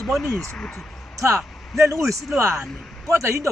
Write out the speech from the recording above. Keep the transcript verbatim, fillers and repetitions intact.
Sibonise ukuthi cha, leli kuyisilwane, kodwa yinto.